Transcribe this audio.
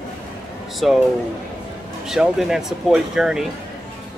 So Sheldon and Sepoy's journey.